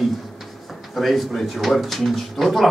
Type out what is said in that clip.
13 ori 5, totul la